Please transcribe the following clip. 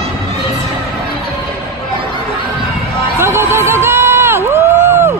Go, go, go, go, go! Woo!